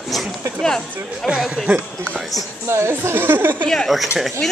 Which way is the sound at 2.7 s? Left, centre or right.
Right.